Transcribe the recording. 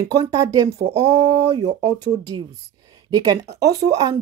Contact them for all your auto deals. They can also handle.